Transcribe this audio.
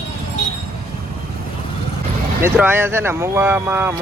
મિત્રો, અહીંયા છે ને મહુવામાં.